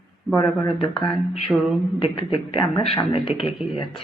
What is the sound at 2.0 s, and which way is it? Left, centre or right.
A man's voice, centre.